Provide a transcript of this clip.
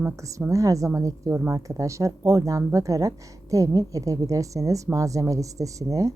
Kısmını her zaman ekliyorum arkadaşlar. Oradan bakarak temin edebilirsiniz malzeme listesini.